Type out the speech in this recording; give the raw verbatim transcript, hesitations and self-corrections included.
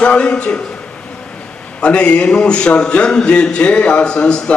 છે અને એનું સર્જન જે છે આ સંસ્થા.